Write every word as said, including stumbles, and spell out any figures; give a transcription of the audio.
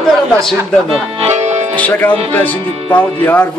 Não era nascido ainda não. Chegava num pezinho de pau, de árvore.